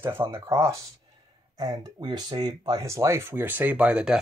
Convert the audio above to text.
Death on the cross, and we are saved by his life. We are saved by the death.